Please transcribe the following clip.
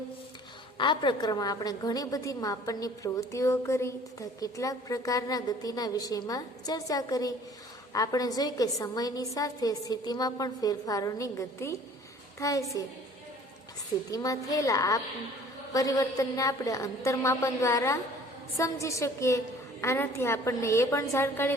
આ પ્રકરણમાં આપણે ઘણી બધી માપનની પ્રવૃત્તિઓ કરી તથા કેટલાક પ્રકારના ગતિના વિષયમાં ચર્ચા કરી. આપણે જોયું કે સમયની સાથે સ્થિતિમાં પણ ફેરફારોની ગતિ થાય છે. સ્થિતિમાં થયેલા આ પરિવર્તનને આપણે અંતરમાપન દ્વારા સમજી શકીએ. આનાથી આપણને એ પણ જાણકારી.